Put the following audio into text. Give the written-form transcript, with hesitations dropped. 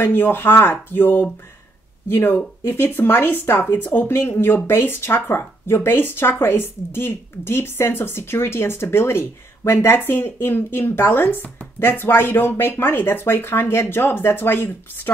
Your heart, your, you know, if it's money stuff, it's opening your base chakra. Your base chakra is deep, deep sense of security and stability. When that's in imbalance, that's why you don't make money. That's why you can't get jobs. That's why you struggle.